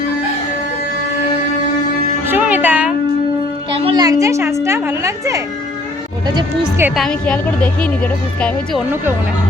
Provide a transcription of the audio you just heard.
শুভমিতা, কেমন লাগছে সাজটা? ভালো লাগছে? ওটা যে পুচকে তা আমি খেয়াল করে দেখিনি যে ওটা পুচকে, আমি হচ্ছে অন্য কেউ মনে হয়।